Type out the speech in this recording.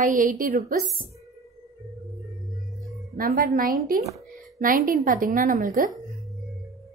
580 rupees. Number 19 பார்த்தீங்கன்னா நம்மளுக்கு.